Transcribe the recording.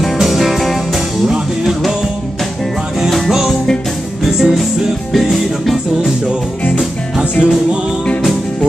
Rock and roll, Mississippi to Muscle Shoals. I still long.